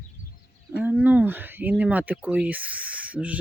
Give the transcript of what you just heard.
Ну, і нема такої вже.